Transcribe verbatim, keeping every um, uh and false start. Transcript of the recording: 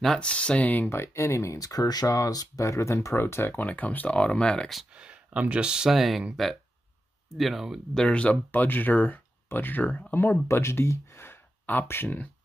Not saying by any means Kershaw's better than ProTech when it comes to automatics. I'm just saying that, you know, there's a budgeter, budgeter, a more budgety option.